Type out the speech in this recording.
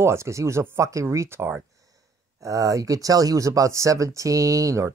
Because he was a fucking retard. You could tell he was about 17 or